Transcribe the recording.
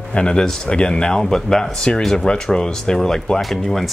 And it is again now, but that series of retros, they were like black and UNC.